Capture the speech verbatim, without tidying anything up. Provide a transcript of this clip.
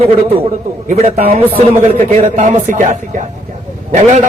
കൊടുത്തു ഇവിടുത്തെ മുസ്ലിമുകൾക്ക് കയറി താമസിക്കാൻ. ഞങ്ങളുടെ.